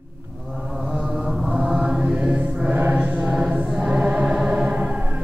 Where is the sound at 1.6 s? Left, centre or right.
Centre.